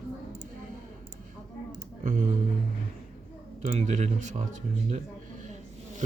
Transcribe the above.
Döndürelim saat yönünde.